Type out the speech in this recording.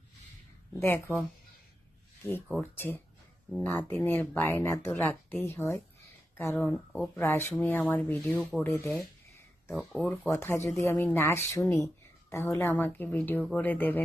দেখো কি করছে। নাতিনের বায়না তো রাখতেই হয়, কারণ ও প্রায় সময় আমার ভিডিও করে দেয়। তো ওর কথা যদি আমি না শুনি তাহলে আমাকে ভিডিও করে দেবে।